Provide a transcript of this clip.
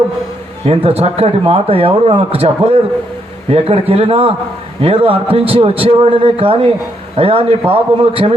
ఇంత చక్కటి మాట ఎవరు నాకు చెప్పలేదు. ఎక్కడికి వెళ్ళినా ఏదో అర్పించి వచ్చేవాడినే కానీ అయ్యా నీ పాపములు.